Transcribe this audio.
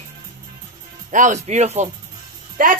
That was beautiful. That's